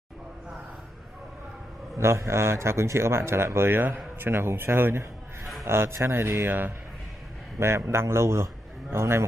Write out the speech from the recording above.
Rồi, chào quý anh chị các bạn trở lại với channel Hùng Xe Hơi nhé. Xe này thì em đăng lâu rồi. Hôm nay.